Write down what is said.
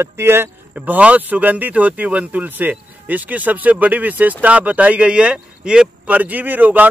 पत्ती है, बहुत सुगंधित होती है वन तुलसी। इसकी सबसे बड़ी विशेषता बताई गई है, ये परजीवी रोगाणु।